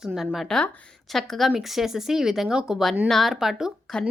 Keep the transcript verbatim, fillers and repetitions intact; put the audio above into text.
అనమాట. చక్కగా మిక్స్ చేసేసి ఈ విధంగా ఒక వన్ అవర్ పాటు.